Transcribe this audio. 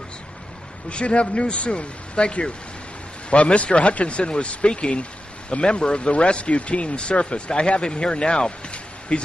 We should have news soon. Thank you. While Mr. Hutchinson was speaking, a member of the rescue team surfaced. I have him here now. He's